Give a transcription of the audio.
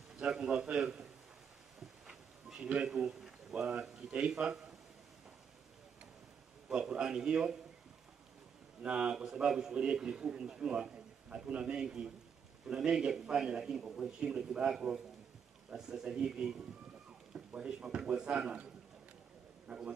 Jazakumullah khair, mshindi wetu wa kitaifa kwa Qur'ani hiyo. Na kwa sababu shughuli yetu ni fupi, mheshimiwa, hatuna mengi, tuna mengi ya kufanya, lakini kwa kuheshimu ratiba yako, basi sasa hivi kwa heshima kubwa sana na kwa